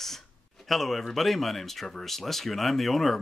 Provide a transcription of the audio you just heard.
Hello everybody, my name is Trevor Ursulescu and I'm the owner of